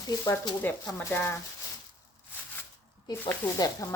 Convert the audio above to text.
พริกปลาทูแบบธรรมดา พริกปลาทูแบบธรรม